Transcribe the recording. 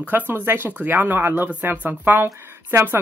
Customization, because y'all know I love a Samsung phone. Samsung.